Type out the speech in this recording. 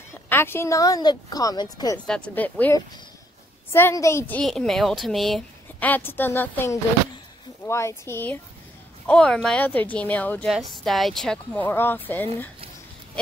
Actually, not in the comments, because that's a bit weird. Send a Gmail to me at the nothing YT, or my other Gmail address that I check more often.